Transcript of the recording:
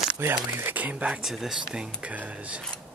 Well, yeah, we came back to this thing because